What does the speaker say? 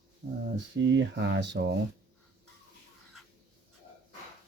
452